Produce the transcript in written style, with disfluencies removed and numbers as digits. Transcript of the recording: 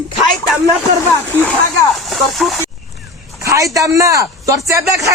খাইতাম না তোর বাপ, তুই খাগা তোর সুটি। খাইতাম না তোর চেপে খাই।